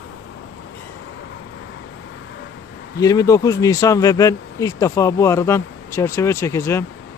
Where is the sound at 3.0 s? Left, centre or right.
Centre.